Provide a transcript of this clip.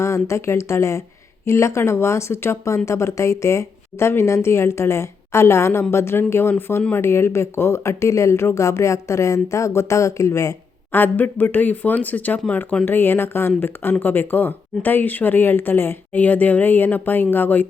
ಅಂತ ಕೇಳ್ತಾಳೆ. ಇಲ್ಲ ಕಣವ್ವ, ಸ್ವಿಚ್ ಆಫ್ ಅಂತ ಬರ್ತೈತೆ ಅಂತ ವಿನಂತಿ ಹೇಳ್ತಾಳೆ. ಅಲ್ಲ, ನಮ್ಮ ಭದ್ರನ್ಗೆ ಒಂದು ಫೋನ್ ಮಾಡಿ ಹೇಳ್ಬೇಕು, ಹಟ್ಟಿಲೆಲ್ಲರೂ ಗಾಬರಿ ಆಗ್ತಾರೆ ಅಂತ ಗೊತ್ತಾಗಕ್ಕಿಲ್ವೇ? ಅದು ಬಿಟ್ಬಿಟ್ಟು ಈ phone switch off ಮಾಡ್ಕೊಂಡ್ರೆ ಏನಕ್ಕ ಅನ್ಕೋಬೇಕು ಅಂತ ಈಶ್ವರಿ ಹೇಳ್ತಾಳೆ. ಅಯ್ಯೋ ದೇವ್ರೆ, ಏನಪ್ಪ ಹಿಂಗಾಗೋಯ್ತು.